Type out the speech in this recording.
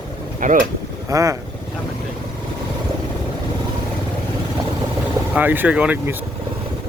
আরো। হ্যাঁ, ইশাকে অনেক মিস।